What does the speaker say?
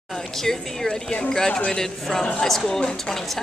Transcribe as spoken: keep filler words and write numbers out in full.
Uh, Keerthi Reddy, I graduated from high school in twenty ten.